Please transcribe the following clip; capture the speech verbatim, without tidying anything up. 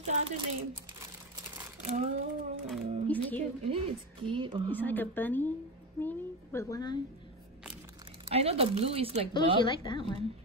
The other name. Oh, He's cute. It's cute. Oh. He's like a bunny, maybe, with one eye. I know the blue is like Bob. Oh, You like that one.